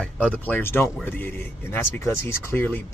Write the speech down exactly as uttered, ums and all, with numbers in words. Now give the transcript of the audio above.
Other players don't wear the eighty-eight, and that's because he's clearly